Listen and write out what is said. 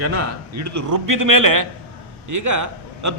ಜನ ಹಿಡಿದು ರುಬ್ಬಿದ ಮೇಲೆ ಈಗ.